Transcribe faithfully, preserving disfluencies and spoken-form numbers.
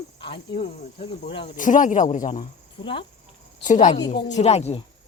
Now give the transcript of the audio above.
아니요, 저기 뭐라 그래? 주락이라고 그러잖아. 주락? 주락이, 주락이.